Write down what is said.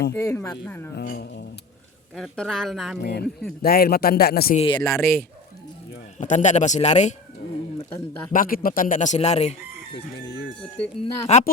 Eh, mat na no. Natural namin. Dahil matanda na si Larry. Matanda na ba si Larry? Matanda. Bakit matanda na si Larry? Puti na. Ah,